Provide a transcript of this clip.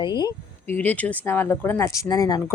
Video చూసిన వాళ్ళకు కూడా నచ్చిందని నేను అనుకుంటున్నాను.